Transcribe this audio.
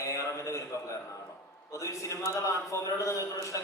ARMന്റെ വലിപ്പം കാരണമാണോ? പൊതുവെ സിനിമകൾ ആർട്ട് ഫോമിനോട് നിങ്ങൾക്കുള്ള ഇഷ്ടം?